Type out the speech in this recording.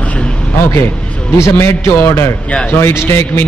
Okay, so this is made to order. Yeah, so it's take.